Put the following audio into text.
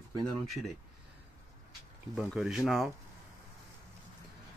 Eu ainda não tirei. O banco é original.